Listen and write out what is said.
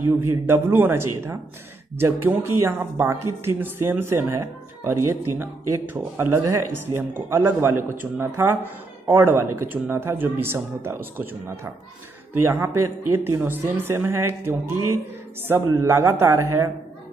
UVW होना चाहिए था, जब क्योंकि यहाँ बाकी तीन सेम सेम है और ये तीन एक ठो अलग है, इसलिए हमको अलग वाले को चुनना था, ऑड वाले को चुनना था, जो विषम होता है उसको चुनना था। तो यहाँ पे ये तीनों सेम सेम है क्योंकि सब लगातार है।